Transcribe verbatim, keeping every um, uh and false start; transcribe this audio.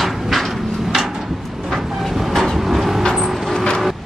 (no speech)